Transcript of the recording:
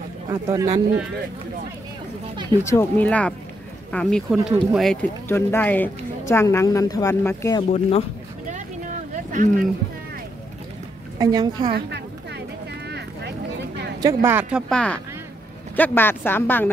ตอนนั้น มีโชคมีลาภ มีคนถูกหวยจนได้จ้างหนังนันทวันมาแก้บนเนาะ อันยังค่ะ จักบาทค่ะป้า จักบาทสามบัง